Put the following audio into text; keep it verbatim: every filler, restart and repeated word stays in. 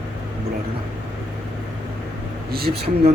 뭐라 그러나 이십삼 년.